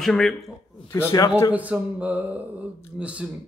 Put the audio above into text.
Mi, ti si Kažem, opet sam, mislim,